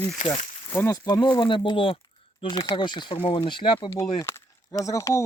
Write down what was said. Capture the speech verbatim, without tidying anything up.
Дивіться, воно сплановане було, дуже хороші сформовані шляпи були. Розраховували.